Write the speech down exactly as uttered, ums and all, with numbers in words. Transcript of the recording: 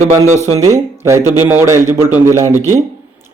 బంధు వస్తుంది, రైతు బీమా కూడా ఎలిజిబిలిటీ ఉంది ల్యాండ్కి.